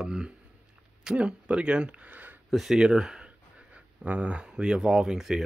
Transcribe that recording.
You know, but again, the theater, the evolving theater.